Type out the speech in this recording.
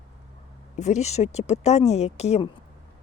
Вирішують ті питання, які